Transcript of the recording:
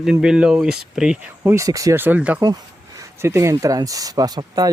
And below is free. Uy, 6 years old ako. Sitting entrance. Pasok tayo.